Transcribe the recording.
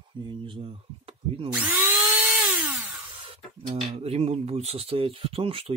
Я не знаю, видно вам. Ремонт будет состоять в том, что